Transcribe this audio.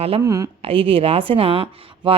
ఇది రాసిన.